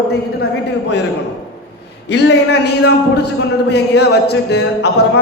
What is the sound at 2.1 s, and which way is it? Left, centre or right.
A man's voice, left.